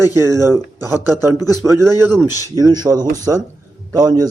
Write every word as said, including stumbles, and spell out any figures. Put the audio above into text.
Ki hakikatlerin bir kısmı önceden yazılmış. Yedinci şuada hususan daha önce.